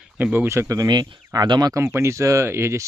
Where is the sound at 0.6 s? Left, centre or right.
Right.